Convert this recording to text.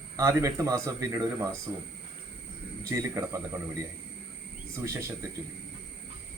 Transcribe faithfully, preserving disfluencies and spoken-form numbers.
ആദ്യം എട്ട് മാസവും പിന്നീട് ഒരു മാസവും ജയിലിൽ കിടപ്പാൻ തക്കവണ്ണം ഇടയായി, സുവിശേഷത്തെ ചൊല്ലി.